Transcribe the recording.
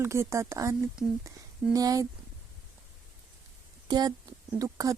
घेतात आणि न्याय त्या दुःखात.